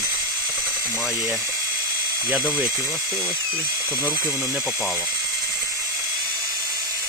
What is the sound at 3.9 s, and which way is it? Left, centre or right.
Speech, right.